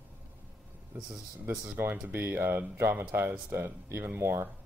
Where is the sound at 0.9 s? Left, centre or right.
Right.